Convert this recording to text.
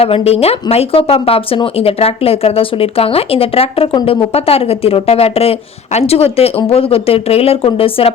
வண்டிங்க. மைக்கோ பம்ப் ஆப்ஷனும் இந்த டிராக்டரில் இருக்கிறதா சொல்லியிருக்காங்க. இந்த டிராக்டர் கொண்டு 36 கத்தி ரொட்டவேட்டரு, 5 கொத்து 9 கொத்து ட்ரெய்லர் கொண்டு சிறப்பாக.